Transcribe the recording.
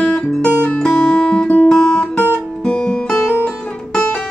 (no speech)